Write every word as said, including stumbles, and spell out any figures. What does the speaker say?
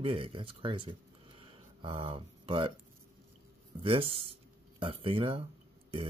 Big. That's crazy. Um, but this Athena is.